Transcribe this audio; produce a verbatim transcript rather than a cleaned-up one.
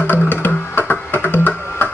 (no speech)